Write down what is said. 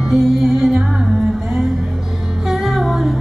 In our bed, and I wanna.